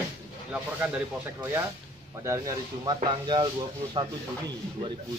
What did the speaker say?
Dilaporkan dari Polsek Kroya pada hari ini hari Jumat tanggal 21 Juni 2019.